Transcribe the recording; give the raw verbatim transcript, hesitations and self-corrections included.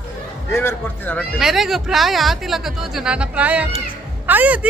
ದೇವೇರ್ ಕೊಡ್ತೀನಿ. ಮೆರೆಗು ಪ್ರಾಯ ಆತಿಲಕ ತೋಜು, ನನ್ನ ಪ್ರಾಯ ಆತು. ಅಯ್ಯ.